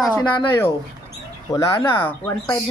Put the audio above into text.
Si nanay oh. Wala na. 1.5.